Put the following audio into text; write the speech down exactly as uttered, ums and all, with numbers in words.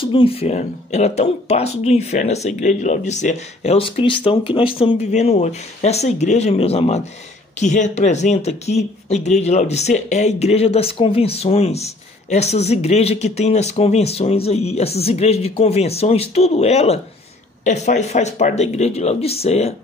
Do inferno. Ela está um passo do inferno, essa igreja de Laodiceia. É os cristãos que nós estamos vivendo hoje. Essa igreja, meus amados, que representa aqui a igreja de Laodiceia, é a igreja das convenções. Essas igrejas que tem nas convenções aí, essas igrejas de convenções, tudo ela é, faz, faz parte da igreja de Laodiceia.